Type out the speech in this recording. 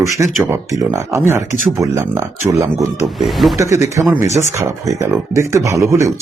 প্রশ্নের জবাব দিল না। আমি আর কিছু বললাম না, চললাম গন্তব্যে। লোকটাকে দেখে আমার মেজাজ খারাপ হয়ে গেল। দেখতে ভালো হলেও।